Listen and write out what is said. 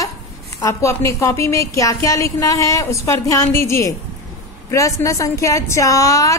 आपको अपने कॉपी में क्या क्या लिखना है उस पर ध्यान दीजिए। प्रश्न संख्या 4।